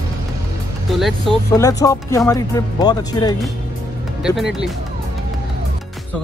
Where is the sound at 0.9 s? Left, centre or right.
Centre.